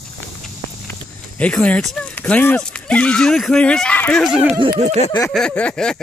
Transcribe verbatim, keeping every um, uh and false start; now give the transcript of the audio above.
Hey, Clarence. Clarence, what are you doing, Clarence?